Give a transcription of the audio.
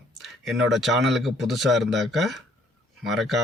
என்னோடய சேனலுக்கு புதுசாக இருந்தாக்கா மறக்காம.